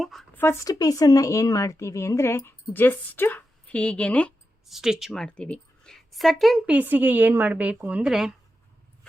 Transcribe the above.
First ಪೀಸನ್ನು ಏನು ಮಾಡ್ತೀವಿ ಅಂದರೆ ಜಸ್ಟ್ ಹೀಗೇ ಸ್ಟಿಚ್ ಮಾಡ್ತೀವಿ. ಸೆಕೆಂಡ್ ಪೀಸಿಗೆ ಏನು ಮಾಡಬೇಕು ಅಂದರೆ,